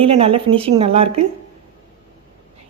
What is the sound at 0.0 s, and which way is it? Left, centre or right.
A woman's voice, centre.